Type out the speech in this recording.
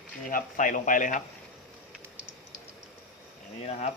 นี่ครับใส่ลงไปเลยครับ อย่างนี้นะครับ